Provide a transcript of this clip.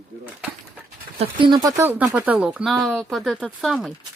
Так ты на потолок, под этот самый.